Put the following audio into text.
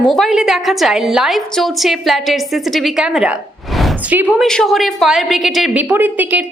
মোবাইলে দেখা যায় লাইভ চলছে ফ্ল্যাটের সিসিটিভি ক্যামেরা। শ্রীভূমি শহরে ফায়ার ব্রিগেডের বিপরীত দিকের।